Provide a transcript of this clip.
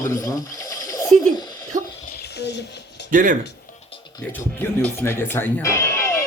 Aldınız mı? Sidin. Öldüm. Gene mi? Ne çok yanıyorsun Ege sen ya.